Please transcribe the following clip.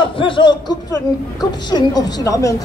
앞에서 굽신굽신 하면서.